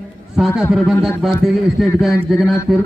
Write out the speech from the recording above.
शाखा प्रबंधक भारतीय स्टेट बैंक जगन्नाथपुर।